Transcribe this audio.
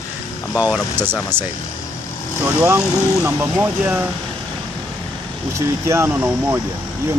Ambao wanakutazama sasa hivi. Ushauri wangu namba moja, ushirikiano na umoja. Hiyo.